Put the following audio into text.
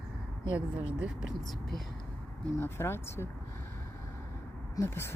Як завжди, в принципі, мав рацію. Ми пішли.